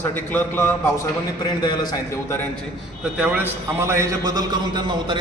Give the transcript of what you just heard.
साठी क्लर्कला भाऊसाहेबांनी प्रिंट द्यायला सांगितले उतार्यांची, तर त्यावेळेस आम्हाला हे जे बदल करून त्यांना उतारे.